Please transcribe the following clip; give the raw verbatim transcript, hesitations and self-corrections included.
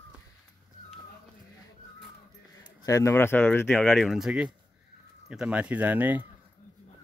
सायद नम्रा सरहरू चाहिँ अगाडि हुनुहुन्छ कि यता माथि जाने।